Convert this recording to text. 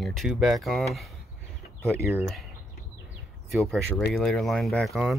Your tube back on, put your fuel pressure regulator line back on.